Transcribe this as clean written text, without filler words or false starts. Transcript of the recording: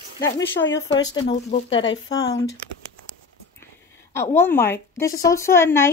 Let me show you first the notebook that I found at Walmart. This is also a